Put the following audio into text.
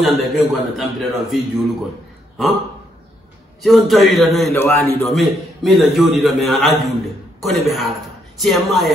Ñande ɓen ko anna tampire ɗon fii juulugol. Han? Si on tawi ɗo ila waali ɗo, min la jooɗi ɗo, min alaa juulde. Kono ɓe haalata. Si en maayi.